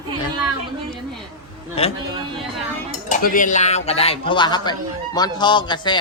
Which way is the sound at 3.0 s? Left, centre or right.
Left.